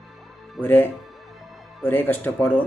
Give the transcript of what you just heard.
ഒരേ കഷ്ടപ്പാടോ.